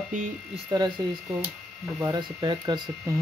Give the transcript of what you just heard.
आप भी इस तरह से इसको दोबारा से पैक कर सकते हैं।